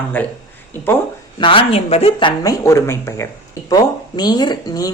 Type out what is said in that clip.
இப்போ நான் என்பது தன்மை ஒருமை பெயர். இப்போ நீர்,